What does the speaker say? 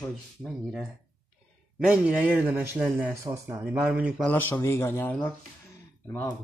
Hogy mennyire érdemes lenne ezt használni. Bár mondjuk már lassan vége a nyárnak, mert már.